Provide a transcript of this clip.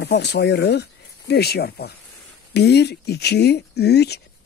Yarpaq sayırıq. 5 yarpaq. 1, 2, 3.